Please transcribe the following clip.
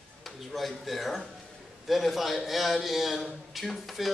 Is right there. Then if I add in 2/5.